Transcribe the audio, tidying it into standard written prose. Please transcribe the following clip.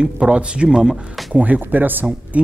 Prótese de mama com recuperação em